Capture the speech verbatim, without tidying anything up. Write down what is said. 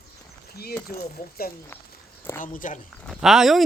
뒤에 저 목단 나무잖아요. 아, 여기.